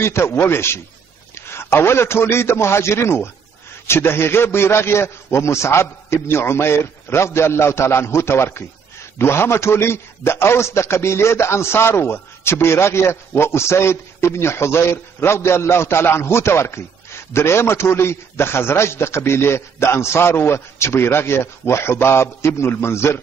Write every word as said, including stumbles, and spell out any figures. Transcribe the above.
ته وویشي. اوله ټولۍ د مهاجرینو وه چې د هغې بیرغ یې و مصعب ابن عمیر رضی الله تعالی عنه ته ورکړ. دوهمه ټولۍ د اوس د قبیلې د انصارو وه چې بیرغ یې و اسید ابن حضیر رضی الله تعالی عنه ته ورکړ. درېیمه ټولۍ د خزرج د قبیلې د انصارو وه چې بیرغ یې و حباب ابن المنذر.